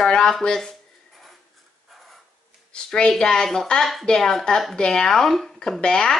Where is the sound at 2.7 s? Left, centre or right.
Centre.